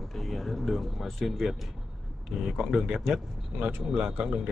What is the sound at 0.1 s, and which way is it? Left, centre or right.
Speech, centre.